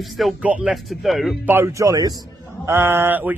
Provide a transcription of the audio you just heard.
Still got left to do Beau Jollies. We're